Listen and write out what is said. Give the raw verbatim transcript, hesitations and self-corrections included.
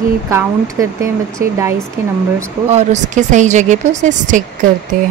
ये काउंट करते हैं बच्चे डाइस के नंबर्स को और उसके सही जगह पे उसे स्टिक करते हैं।